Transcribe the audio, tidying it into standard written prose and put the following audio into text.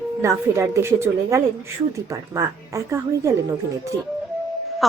না ফেরার দেশে চলে গেলেন সুদীপার মা, একা হয়ে গেলেন অভিনেত্রী।